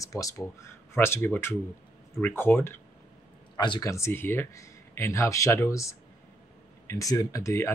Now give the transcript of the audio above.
Possible for us to be able to record, as you can see here, and have shadows and see the